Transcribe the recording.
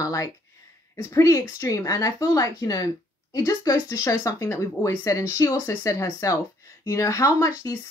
Like, it's pretty extreme. And I feel like, you know, it just goes to show something that we've always said, and she also said herself, you know, how much these